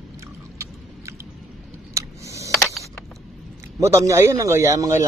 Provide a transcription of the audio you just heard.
Muối tôm như ý mọi người, dạ mọi người.